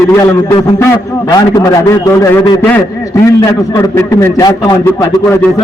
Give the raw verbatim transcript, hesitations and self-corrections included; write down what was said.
తెలియాలనే ఉద్దేశంతో దానికి మరి అదే ఏదైతే స్టీల్ లెటర్స్ కూడా పెట్టి మేము చేస్తామని చెప్పి అది కూడా చేసాం.